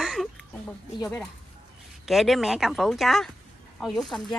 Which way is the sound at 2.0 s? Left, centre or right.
Centre.